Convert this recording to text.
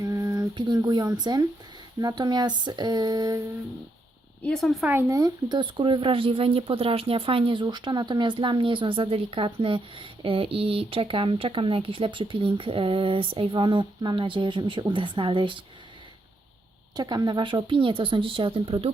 peelingującym. Natomiast jest on fajny, do skóry wrażliwej, nie podrażnia, fajnie złuszcza, natomiast dla mnie jest on za delikatny i czekam na jakiś lepszy peeling z Avonu. Mam nadzieję, że mi się uda znaleźć. Czekam na Wasze opinie, co sądzicie o tym produkcie.